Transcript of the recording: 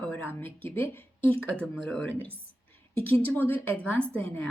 Öğrenmek gibi ilk adımları öğreniriz. İkinci modül Advanced DNA.